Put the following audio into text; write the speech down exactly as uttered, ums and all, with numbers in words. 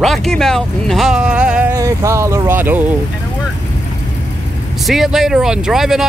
Rocky Mountain High, Colorado. And it worked. See it later on Driving.